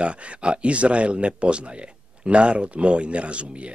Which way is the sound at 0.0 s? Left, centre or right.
Right.